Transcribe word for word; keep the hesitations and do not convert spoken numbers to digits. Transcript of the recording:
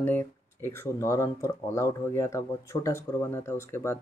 ने एक सौ नौ रन पर ऑल आउट हो गया था, बहुत छोटा स्कोर बना था। उसके बाद।